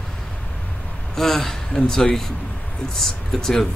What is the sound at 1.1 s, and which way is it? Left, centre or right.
Speech, centre.